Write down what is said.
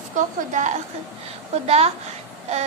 उसको खुदा।